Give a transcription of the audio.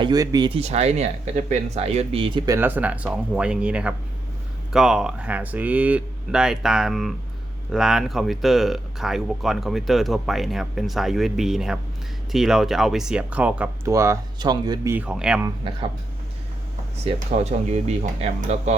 USB ที่ใช้เนี่ยก็จะเป็นสาย USB ที่เป็นลักษณะ 2 หัวอย่างนี้นะครับ ก็หาซื้อได้ตามร้านคอมพิวเตอร์ขายอุปกรณ์คอมพิวเตอร์ทั่วไปนะครับ เป็นสาย USB นะครับ ที่เราจะเอาไปเสียบเข้ากับตัวช่อง USB ของแอมป์นะครับ เสียบเข้าช่อง USB ของแอมป์แล้วก็